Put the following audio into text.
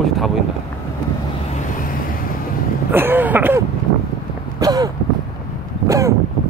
다 보인다.